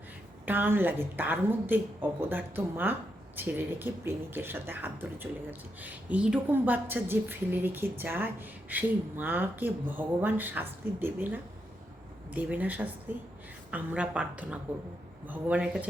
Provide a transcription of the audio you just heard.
টান লাগে। তার মধ্যে অপদার্থ মা ছেড়ে রেখে প্রেমিকের সাথে হাত ধরে চলে গেছে। এইরকম বাচ্চা যে ফেলে রেখে যায়, সেই মাকে ভগবান শাস্তি দেবে না? দেবে না শাস্তি? আমরা প্রার্থনা করব ভগবানের কাছে।